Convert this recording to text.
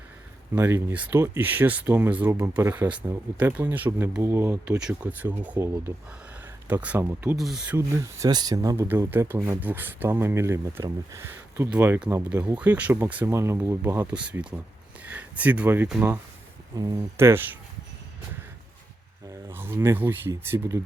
На рівні 100 і ще 100 ми зробимо перехресне утеплення, щоб не було точок оцього холоду. Так само тут всюди ця стіна буде утеплена 200 мм. Тут два вікна буде глухих, щоб максимально було багато світла. Ці два вікна теж не глухі, ці будуть.